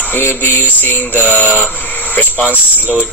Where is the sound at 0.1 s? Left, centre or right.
Left.